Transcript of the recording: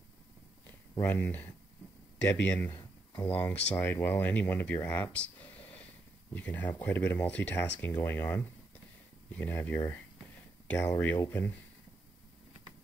Run Debian alongside, well, any one of your apps. You can have quite a bit of multitasking going on. You can have your gallery open.